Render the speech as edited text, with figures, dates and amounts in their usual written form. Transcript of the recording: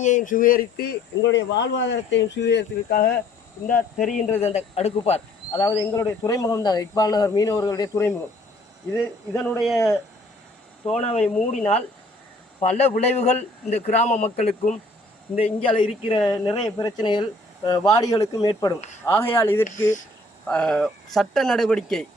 சுவீகரித்து எங்களுடைய வாழ்வாதாரத்தையும் சுவீகரிப்பதற்காக இந்த தெரிகின்றது அந்த அடுக்குப்பார். அதாவது எங்களுடைய துறைமுகம் தான் இக்பால் நகர் மீனவர்களுடைய துறைமுகம். இதனுடைய தோணவை மூடினால் பல விளைவுகள் இந்த கிராம மக்களுக்கும் இந்த இந்தியாவில் இருக்கிற நிறைய பிரச்சனைகள் வாடிகளுக்கும் ஏற்படும். ஆகையால் இதற்கு சட்ட நடவடிக்கை.